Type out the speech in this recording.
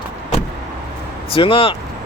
Ціна.